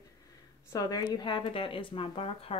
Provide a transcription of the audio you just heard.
So there you have it. That is my Barkheart.